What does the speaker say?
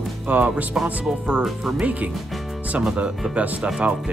Responsible for making some of the best stuff out there.